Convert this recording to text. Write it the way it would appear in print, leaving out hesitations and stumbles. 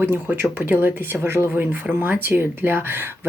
Сьогодні хочу поділитися важливою інформацією для